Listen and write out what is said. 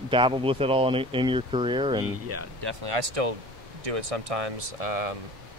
Dabbled with it all in your career? And yeah, definitely. I still do it sometimes.